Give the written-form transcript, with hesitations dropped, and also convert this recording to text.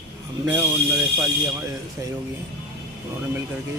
हमने और नरेश पाल जी हमारे सहयोगी हैं, उन्होंने मिलकर के।